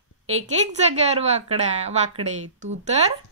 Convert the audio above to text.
एक एक जाग्यावर वाकडे, तू तर.